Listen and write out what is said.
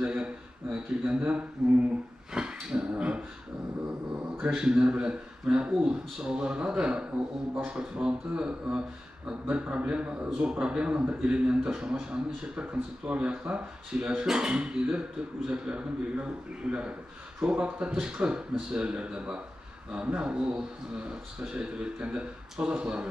Килгәндә, керәшеннәр белән, менә ул сорауларга да ул Башкорт фронты бер проблема, зур проблеманың бер элементы. Шуның өчен аны ничектер концептуаль якта сөйләшеп, ниндидер төп үзәкләрне билгеләү уйлар идек. Шул ук вакытта тышкы мәсьәләләр дә бар. Менә ул, кыскача итеп әйткәндә, казахлар белән.